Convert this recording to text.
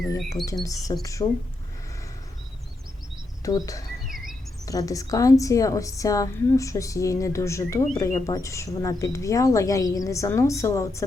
Я потім саджу. Тут традисканція ось ця, ну, щось їй не дуже добре. Я бачу, що вона підв'яла, я її не заносила. Оце.